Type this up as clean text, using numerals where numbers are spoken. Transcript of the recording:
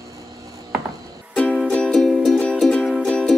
(no speech)